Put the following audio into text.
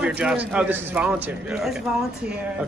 Your jobs. Oh, this is volunteer. Yeah, it's volunteer.